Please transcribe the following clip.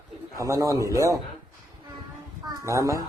เอามานอนนี่เร็ว มามา